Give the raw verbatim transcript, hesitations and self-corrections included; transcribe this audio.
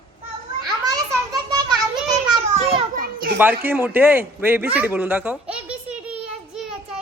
आम्हाला समजत नाही का आम्ही काय बारकी आहो का? तू बारकी मोठी आहे, एबीसीडी बोलून दाखव. A B C D F G H.